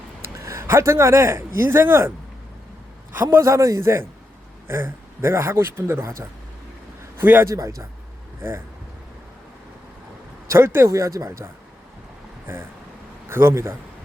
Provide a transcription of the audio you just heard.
하여튼간에 인생은 한 번 사는 인생, 예, 내가 하고 싶은 대로 하자. 후회하지 말자. 예. 절대 후회하지 말자. 예. 그겁니다.